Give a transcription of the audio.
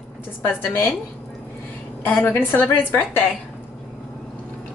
I just buzzed him in, and we're going to celebrate his birthday.